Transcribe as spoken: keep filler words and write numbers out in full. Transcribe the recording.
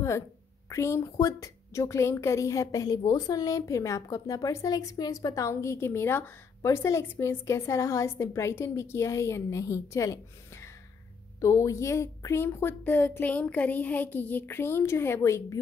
Cream खुद जो claim करी है पहले वो सुन लें, फिर मैं आपको अपना पर्सनल एक्सपीरियंस बताऊंगी कि मेरा पर्सनल एक्सपीरियंस कैसा रहा, इसने ब्राइटन भी किया है या नहीं। चलें, तो ये क्रीम खुद क्लेम करी है कि ये क्रीम जो है वो एक।